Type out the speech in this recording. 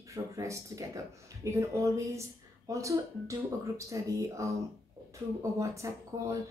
Progress together. You can always also do a group study through a WhatsApp call.